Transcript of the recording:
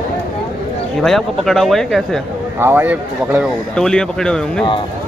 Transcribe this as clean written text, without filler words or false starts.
ये भाई आपको पकड़ा हुआ है कैसे? हाँ भाई, ये पकड़े हुए होते हैं। टोली में पकड़े हुए होंगे। हाँ।